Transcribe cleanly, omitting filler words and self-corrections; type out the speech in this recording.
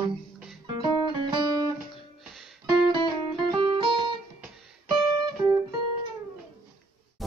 (no speech)